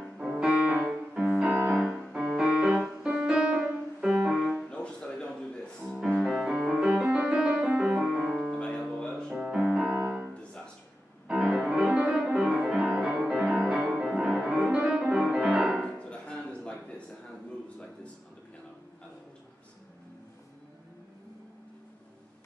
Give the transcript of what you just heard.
Notice that I don't do this. And my elbow out. Disaster. So the hand is like this. The hand moves like this on the piano at all times.